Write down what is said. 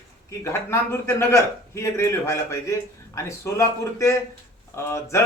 की घाटनांदूर ते नगर ही एक रेल्वे व्हायला पाहिजे आणि सोलापूर ते जळ.